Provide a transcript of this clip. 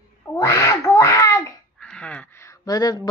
वाघ वाघ. हा, बरोबर.